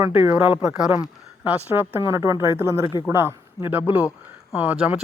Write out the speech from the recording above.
వివరాల ప్రకారం రాష్ట్ర వ్యాప్తంగా ఉన్నటువంటి రైతులందరికీ కూడా ఈ డబ్బులు జమ.